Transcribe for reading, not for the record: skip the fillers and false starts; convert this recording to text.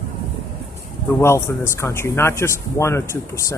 the wealth in this country, not just 1 or 2%.